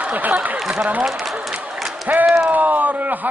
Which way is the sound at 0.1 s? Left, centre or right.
Right.